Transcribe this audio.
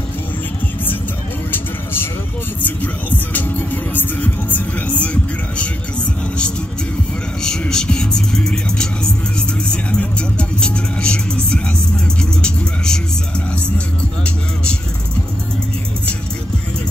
Помню дни, где тобой дрожал, ты брал за руку, просто вел тебя за гаражи. Казалось, что ты вражишь. Теперь я праздную с друзьями, ты тут в дрожи. Нас разные прут куражи, заразные губы. Мне, детка, ты не